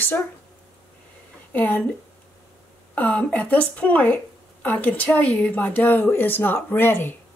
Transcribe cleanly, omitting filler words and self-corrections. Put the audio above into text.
And at this point, I can tell you my dough is not ready.